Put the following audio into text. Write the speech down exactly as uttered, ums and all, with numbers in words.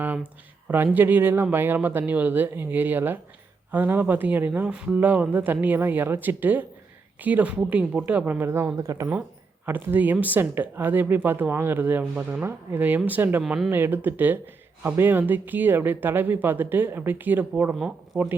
ஒரு அஞ்சடியிலலாம் பயங்கரமாக தண்ணி வருது எங்கள் ஏரியாவில். அதனால் பார்த்திங்க அப்படின்னா ஃபுல்லாக வந்து தண்ணியெல்லாம் இறச்சிட்டு கீழே ஃபூட்டிங் போட்டு அப்புறமேட்டு தான் வந்து கட்டணும். அடுத்தது எம்சென்ட்டு, அது எப்படி பார்த்து வாங்குறது அப்படின்னு பார்த்தோம்னா, இதை எம்சென்ட்டை மண்ணை எடுத்துட்டு அப்படியே வந்து கீழே அப்படியே தடவி பார்த்துட்டு அப்படியே கீழே போடணும். போட்டிங்க.